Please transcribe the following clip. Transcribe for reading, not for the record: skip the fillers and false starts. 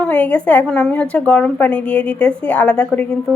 হয়ে গেছে। এখন আমি হচ্ছে গরম পানি দিয়ে দিতেছি, আলাদা করে কিন্তু।